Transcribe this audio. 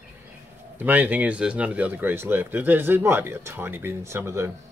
The main thing is there's none of the other grease left. There might be a tiny bit in some of the